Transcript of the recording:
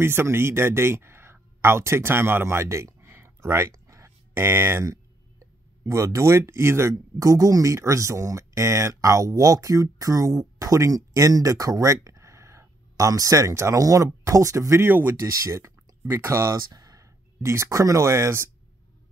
Me something to eat that day. I'll take time out of my day, right? And we'll do it either Google Meet or Zoom, and I'll walk you through putting in the correct settings. I don't want to post a video with this shit because these criminal ass